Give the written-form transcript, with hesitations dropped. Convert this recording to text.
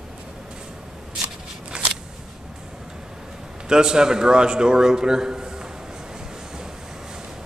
It does have a garage door opener.